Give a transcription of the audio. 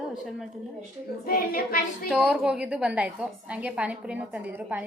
ವಿಶಾಲ್ ಮಾರ್ಟಿಂದ ಸ್ಟೋರ್ಗೆ ಹೋಗಿದ್ದು ಬಂದಾಯಿತು. ಹಂಗೆ ಪಾನಿಪುರಿನೂ ತಂದಿದ್ರು. ಪಾನಿ.